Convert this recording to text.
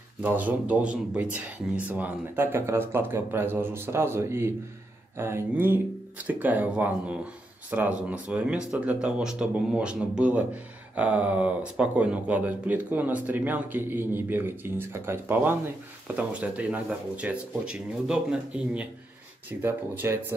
Должен быть низ ванны. Так как раскладку я произвожу сразу и не втыкая ванну сразу на свое место, для того, чтобы можно было спокойно укладывать плитку на стремянке и не бегать и не скакать по ванной, потому что это иногда получается очень неудобно и не всегда получается.